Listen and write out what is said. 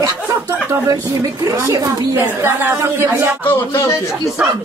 Co to weźmiemy? Krysie ubije. Koło całkiem.